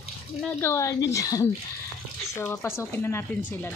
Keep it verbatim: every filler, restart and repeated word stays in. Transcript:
Ginagawa niyo dyan. So, papasukin na natin sila.